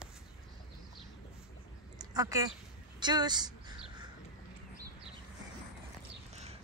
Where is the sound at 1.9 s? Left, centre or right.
Centre.